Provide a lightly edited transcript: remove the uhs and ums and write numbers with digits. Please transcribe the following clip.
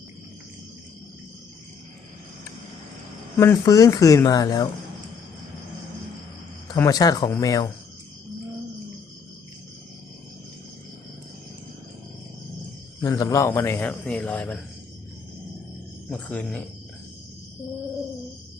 มันฟื้นคืนมาแล้ว ธรรมชาติของแมว มันสำรอกออกมาหน่อยครับ นี่รอยมัน เมื่อคืนนี้